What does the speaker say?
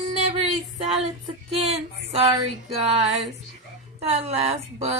Never eat salads again. Sorry, guys. That last bug.